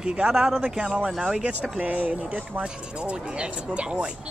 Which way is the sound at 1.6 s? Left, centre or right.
Right.